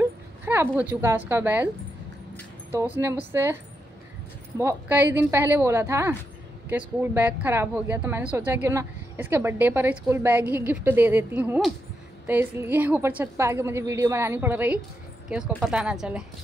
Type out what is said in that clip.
ख़राब हो चुका उसका बैग। तो उसने मुझसे बहुत कई दिन पहले बोला था कि स्कूल बैग ख़राब हो गया, तो मैंने सोचा क्यों ना इसके बर्थडे पर स्कूल बैग ही गिफ्ट दे देती हूँ। तो इसलिए ऊपर छत पर आके मुझे वीडियो बनानी पड़ रही कि उसको पता ना चले।